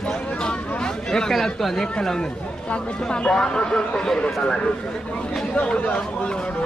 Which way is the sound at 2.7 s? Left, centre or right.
Left.